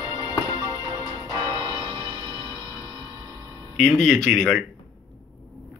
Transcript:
இந்திய செய்திகள்.